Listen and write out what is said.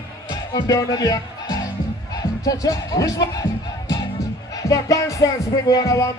I'm down there. Cha-cha. Which one? The Constant Spring 101.